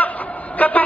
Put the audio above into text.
Katong.